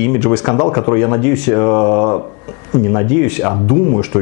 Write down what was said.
Имиджевый скандал, который, я надеюсь, не надеюсь, а думаю, что